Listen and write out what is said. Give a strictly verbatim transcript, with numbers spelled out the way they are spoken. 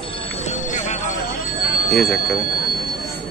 ये चेक करें।